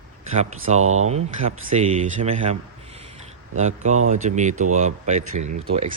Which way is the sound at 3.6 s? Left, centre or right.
Centre.